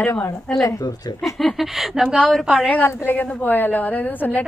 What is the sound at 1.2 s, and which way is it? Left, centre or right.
Speech, centre.